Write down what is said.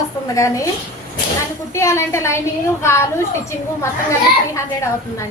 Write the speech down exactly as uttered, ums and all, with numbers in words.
వస్తుంది కానీ దాన్ని కుట్టియాలంటే lining, hall, stitching మొత్తం కలిపి త్రీ హండ్రెడ్ అవుతుందండి.